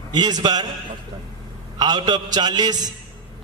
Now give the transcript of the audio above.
इस बार out of 40।